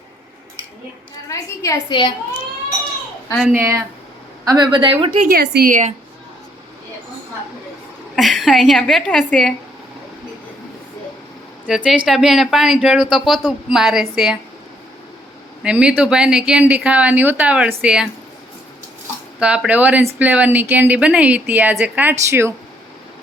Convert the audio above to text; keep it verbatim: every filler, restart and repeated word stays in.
ચાર વાગી ગયા છે અને અમે બધા ઉઠી ગયા છીએ. અહીંયા બેઠા છે. જો ચેષ્ટા બેને પાણી ઢોળ્યું તો પોતું મારે છે ને મીતુભાઈને કેન્ડી ખાવાની ઉતાવળ છે, તો આપણે ઓરેન્જ ફ્લેવરની કેન્ડી બનાવી હતી, આજે કાઢશું.